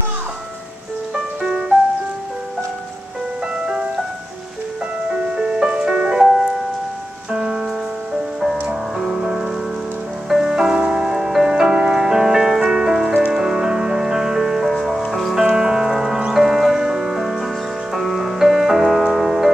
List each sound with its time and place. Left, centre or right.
1.1 s music: centre
3.6 s music: centre
5.4 s music: centre
8.6 s music: centre
15.4 s music: centre